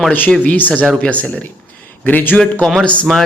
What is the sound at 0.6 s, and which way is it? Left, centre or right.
Speech, left.